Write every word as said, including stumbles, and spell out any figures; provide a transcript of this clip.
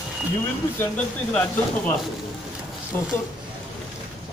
You will be conducting Rajya Sabha. So.